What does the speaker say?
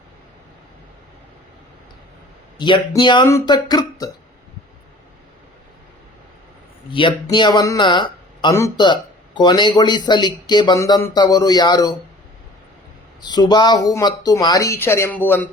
ಯಜ್ಞಾಂತಕೃತ್, ಯಜ್ಞವನ್ನ ಅಂತ ಕೊನೆಗೊಳಿಸಲಿಕ್ಕೆ ಬಂದಂಥವರು ಯಾರು? ಸುಬಾಹು ಮತ್ತು ಮಾರೀಚರೆಂಬುವಂಥ.